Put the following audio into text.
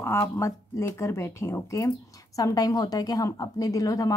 आप मत लेकर बैठें। ओके, समटाइम होता है कि हम अपने दिलो दिमाग।